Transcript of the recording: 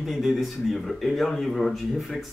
Entender desse livro? Ele é um livro de reflexão.